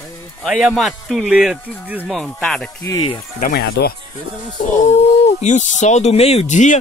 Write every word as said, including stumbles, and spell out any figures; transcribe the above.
Olha a matuleira, tudo desmontada aqui. Dá uma olhada, ó. Uh, e o sol do meio-dia.